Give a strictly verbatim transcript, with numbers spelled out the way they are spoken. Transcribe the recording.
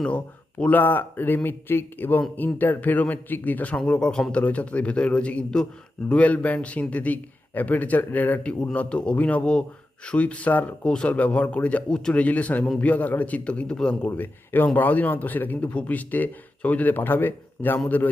পোলারিমেট্রিক এবং ইন্টারফেরোমেট্রিক ডেটা সংগ্রহ করার ক্ষমতা রয়েছে। অর্থাৎ এর ভেতরে রয়েছে কিন্তু dual band synthetic aperture রেডারটি উন্নত অভিনব সুইপসার কৌশল ব্যবহার করে, যা উচ্চ রেজুলেশন এবং বৃহৎ আকারের চিত্র কিন্তু প্রদান করবে এবং বারো দিন অন্তর সেটা কিন্তু ভূপৃষ্ঠে ছবি তুলে পাঠাবে, যার মধ্যে রয়েছে।